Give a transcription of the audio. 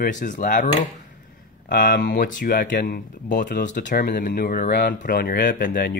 Versus lateral. Once you, again, both of those determined, then maneuver it around, put it on your hip, and then you